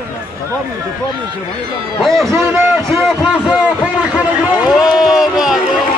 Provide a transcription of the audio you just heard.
Može li najjači aplauz za ovu publiku na grobu?